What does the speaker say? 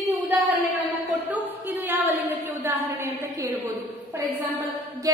ಉದಾಹರಣೆಗಳನ್ನ ಕೊಟ್ಟು ಇದು ಯಾವ ಲಿಂಗಕ್ಕೆ ಉದಾಹರಣೆ ಅಂತ ಕೇಳಬಹುದು. For example,